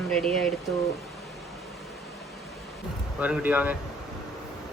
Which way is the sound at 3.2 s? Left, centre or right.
Centre.